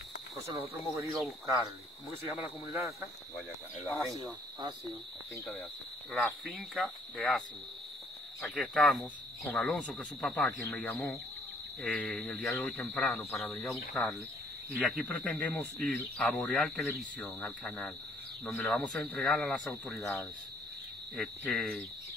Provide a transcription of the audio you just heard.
Entonces nosotros hemos venido a buscarle. ¿Cómo que se llama la comunidad acá? Vaya acá, en la finca, Ácima. La finca de Ácima. La finca de Ácima. Aquí estamos con Alonso, que es su papá, quien me llamó en el día de hoy temprano para venir a buscarle. Y de aquí pretendemos ir a Boreal Televisión, al canal, donde le vamos a entregar a las autoridades.